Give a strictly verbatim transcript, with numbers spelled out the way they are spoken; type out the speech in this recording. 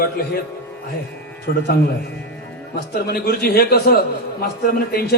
वाटलं हे आहे थोडं चांगलं आहे. मास्तर म्हणे, गुरुजी, हे कसं? मास्तर म्हणे, टेन्शन.